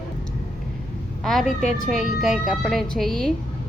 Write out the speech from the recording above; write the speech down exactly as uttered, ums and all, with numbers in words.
આ રીતે છે એ કંઈક આપણે છે એ.